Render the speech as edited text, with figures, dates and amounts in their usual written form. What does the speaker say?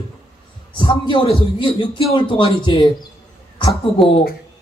3개월에서 6개월 동안 이제 가꾸고.